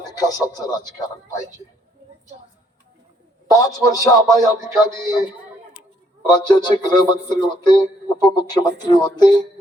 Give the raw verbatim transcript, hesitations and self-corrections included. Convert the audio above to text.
विकासाचं राजकारण पाहिजे. पाच वर्ष आबा या ठिकाणी राज्याचे गृहमंत्री होते, उपमुख्यमंत्री होते.